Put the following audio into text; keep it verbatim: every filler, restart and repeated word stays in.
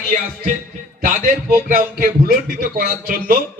আসছে, তাদের প্রোগ্রামকে ভুলণ্ডিত করার জন্য।